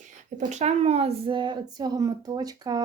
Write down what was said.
І почнемо з цього моточка.